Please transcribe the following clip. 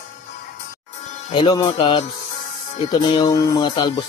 Hello mga Cubs, ito na yung mga talbos.